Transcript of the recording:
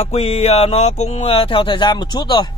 Quy nó cũng theo thời gian một chút rồi.